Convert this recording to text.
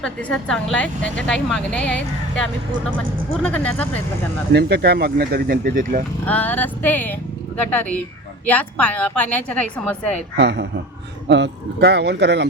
प्रतिसाद चांगला आहे. त्यांच्या काही मागण्याही आहेत, त्या आम्ही पूर्ण करण्याचा प्रयत्न करणार आहोत. नेमक्या काय मागण्या तरी जनतेच्या इथल्या? रस्ते, गटारी, याच पाण्याच्या काही समस्या आहेत. हां हां हां काय आव्हान कराल?